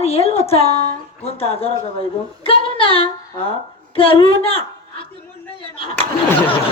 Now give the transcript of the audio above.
L होता. कोणता आजार होता बाई तो? करुणा. हा. करुणा.